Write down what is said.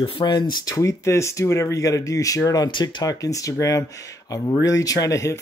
Your friends, tweet this, do whatever you got to do. Share it on TikTok, Instagram. I'm really trying to hit